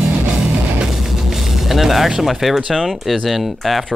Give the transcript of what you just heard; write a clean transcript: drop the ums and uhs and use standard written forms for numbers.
And then actually my favorite tone is in after